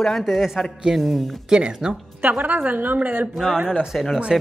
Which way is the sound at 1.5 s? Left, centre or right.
Right.